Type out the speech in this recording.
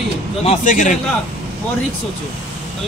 ମାସେ ଗ୍ୟାରେଣ୍ଟି। ହେଲା, ମୋର ରିସ୍କ ଅଛେ।